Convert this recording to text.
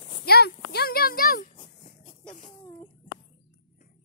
Jom, jom, jom, jom.